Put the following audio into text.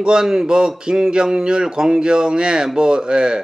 건 뭐 김경률, 권경애 뭐.